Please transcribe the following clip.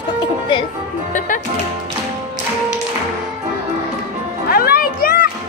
Eat this. Oh my God!